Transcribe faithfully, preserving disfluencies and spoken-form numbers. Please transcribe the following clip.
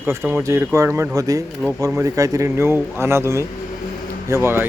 कस्टमरची requirement होती लोफरमध्ये काहीतरी new आणा तुम्ही. हे बघा.